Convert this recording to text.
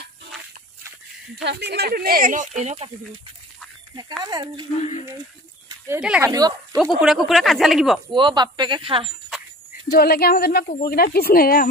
এনেও কাটি দিব। কেলে কাটিব? অ, কুকুৰে কুকুৰে কাজিয়া লাগিব। অ, বাপেকে খা। য'লৈকে আহোঁ যেনিবা কুকুৰকেইটা পিছ নেৰে।